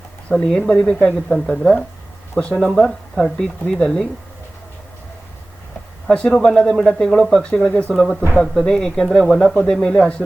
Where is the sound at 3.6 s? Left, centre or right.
Centre.